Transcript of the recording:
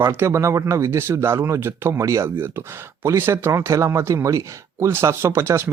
ભારતીય બનાવટના વિદેશી દારૂનો જથ્થો મળી આવ્યો હતો. પોલીસે ત્રણ થેલામાંથી મળી કુલ 750.